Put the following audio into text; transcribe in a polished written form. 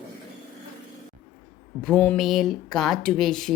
ഭൂമിയിൽ കാറ്റുവീശി.